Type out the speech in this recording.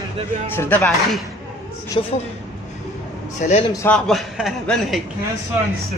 سرداب عجيب. شوفوا سلالم صعبة. أنا بنهج.